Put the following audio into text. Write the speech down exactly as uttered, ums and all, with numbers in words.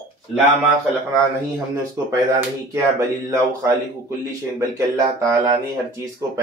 ला मा खलकना, नहीं हमने उसको पैदा नहीं किया। बलिल्लाहु खालिकु कुल्ली शैइन, बल्कि अल्लाह ताला ने हर चीज़ को।